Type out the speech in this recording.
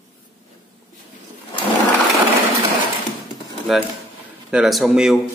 Đây là sâu miêu.